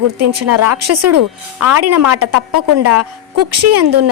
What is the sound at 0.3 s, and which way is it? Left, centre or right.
A woman's voice, right.